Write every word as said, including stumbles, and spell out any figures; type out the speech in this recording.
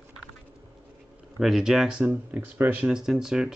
Reggie Jackson, Expressionist insert.